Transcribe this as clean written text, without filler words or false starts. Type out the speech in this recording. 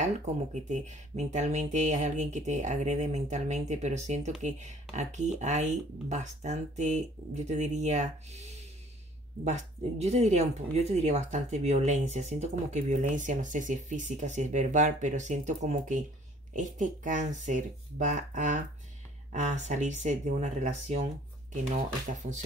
Como que te mentalmente hay alguien que te agrede mentalmente, pero siento que aquí hay bastante, yo te diría bastante violencia. Siento como que violencia, no sé si es física, si es verbal, pero siento como que este cáncer va a salirse de una relación que no está funcionando.